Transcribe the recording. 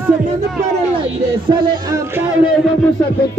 Se manda para el aire, sale Antauro, vamos a contar.